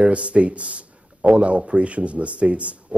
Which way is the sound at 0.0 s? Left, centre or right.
Right.